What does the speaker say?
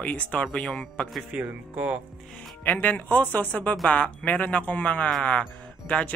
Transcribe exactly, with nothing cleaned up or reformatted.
Iistorbo yung pag-film ko. And then also sa baba, meron akong mga gadgets.